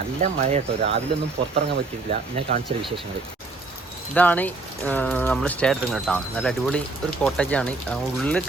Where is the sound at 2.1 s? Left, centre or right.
Right.